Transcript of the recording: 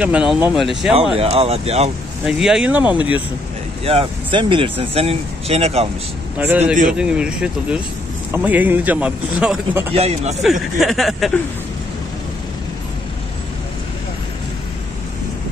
Ben almam öyle şey ama. Al ya, al hadi al. Ya yayınlama mı diyorsun? Ya sen bilirsin, senin şeyine kalmış. Arkadaşlar gördüğün gibi rüşvet alıyoruz. Ama yayınlayacağım abi, kusura bakma. Yayınla, sıkıntı yok.